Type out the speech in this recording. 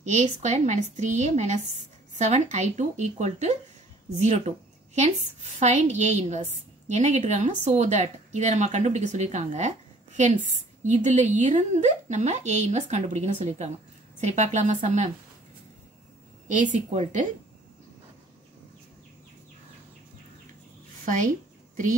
A square minus 3a minus 7i2 equal to 0 2. Hence find A inverse. என்ன கேட்டிருக்காங்கன்னா, so that இதை நம்ம கண்டுபிடிக்க சொல்லியிருக்காங்க. ஹென்ஸ் இதுல இருந்து நம்ம ஏ இன்வர்ஸ் கண்டுபிடிக்கணும்னு சொல்லியிருக்காங்க. சரி, பார்க்கலாமா சம்ம? A is equal to 5 3.